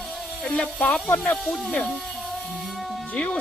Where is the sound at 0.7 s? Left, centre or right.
Left.